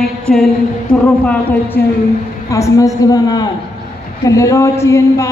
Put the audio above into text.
የማይችል ትሩፋቶችም አስመዝግበናል። ክልሎች ይህን።